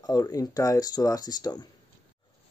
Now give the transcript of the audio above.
Our entire solar system.